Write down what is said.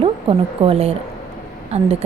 కొనుక్కోలేరు. అందుకని.